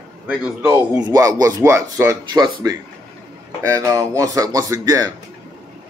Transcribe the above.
Niggas know who's what, what's what, son. Trust me. And once again,